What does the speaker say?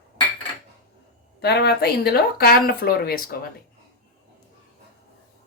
తర్వాత ఇందులో corn flour వేసుకోవాలి.